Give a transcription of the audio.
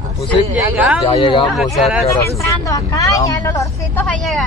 Pues sí, ya llegamos a Cara Sucia. Entrando acá, ya el olorcito va a llegar.